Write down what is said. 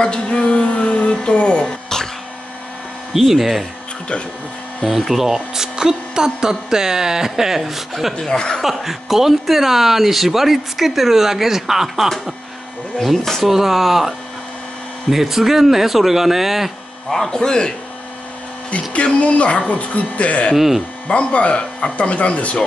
80と。いいね。作ったでしょ。本当だ。作ったったって。コンテナに縛り付けてるだけじゃん。本当だ。熱源ね、それがね。あ、これ一軒もんの箱作って、バンパー温めたんですよ。